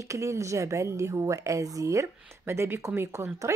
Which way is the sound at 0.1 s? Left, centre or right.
Right.